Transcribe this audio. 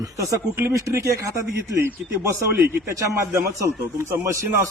तसं कुठली बी स्ट्रिक एक हातात घेतली की ती बसवली की त्याच्या माध्यमात चालतो तुमचं मशीन.